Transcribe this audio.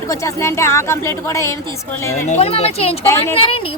వచ్చేస్తున్నాయంటే ఆ కంప్లైంట్ కూడా ఏమి తీసుకోలేదండి. మమ్మల్ని చేయించుకోమంటున్నారండి.